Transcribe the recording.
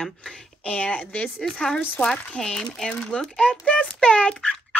And this is how her swap came. And look at this bag.